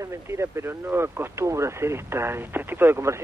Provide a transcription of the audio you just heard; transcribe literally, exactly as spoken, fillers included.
Es mentira, pero no acostumbro a hacer esta, este tipo de conversaciones.